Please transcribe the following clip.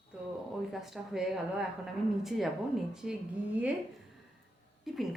তো ওই কাজটা হয়ে গেল। এখন আমি নিচে যাব, নিচে গিয়ে টিফিন।